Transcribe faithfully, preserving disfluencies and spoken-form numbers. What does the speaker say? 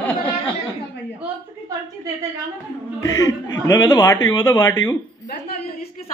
गोश्त की पर्ची देते जाना। ना मैं तो भाटी हूँ, मैं तो भाटी हूँ। इसके।